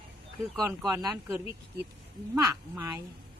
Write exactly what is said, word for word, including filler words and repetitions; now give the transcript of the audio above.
คือก่อนก่อนนั้นเกิดวิกฤตมากมาย